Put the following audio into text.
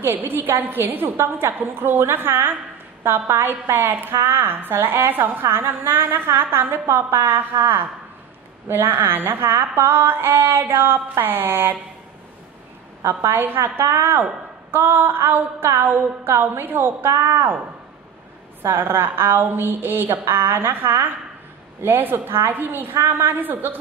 เกตวิธีการเขียนที่ถูกต้องจากคุณครูนะคะ ต่อไป 8 ค่ะสระแอสองขานำหน้านะคะ ตามด้วยปอปลาค่ะ เวลาอ่านนะคะปอแอดอ8ต่อไปค่ะ9ก็เอาเก่าเก่าไม่โท9สระเอามี A กับ R นะคะ เลขสุดท้ายที่มีค่ามากที่สุดก็คือ